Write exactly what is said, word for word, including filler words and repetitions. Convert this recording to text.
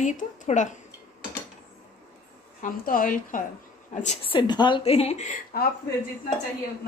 नहीं तो थोड़ा, हम तो ऑयल खा अच्छे से डालते हैं, आप जितना चाहिए उतना।